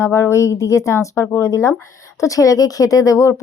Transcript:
আবার ওই দিকে ট্রান্সফার করে দিলাম। তো ছেলেকে খেতে দেবো।